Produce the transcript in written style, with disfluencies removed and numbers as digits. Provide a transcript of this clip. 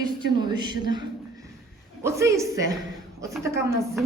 Стіною ще, да. Оце і все. Оце така в нас.